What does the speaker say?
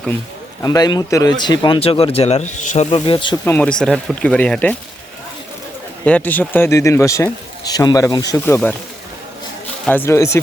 আমরা এই মুহূর্তে রয়েছি পঞ্চগড় জেলার সর্ববৃহৎ শুকনো মরিচের হাট ফুটকিবাড়ি হাটে। এই হাটটি সপ্তাহে 2 দিন বসে, সোমবার এবং শুক্রবার। আজ রয়েছি।